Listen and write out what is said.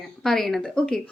പറയണത്. ഓക്കെ.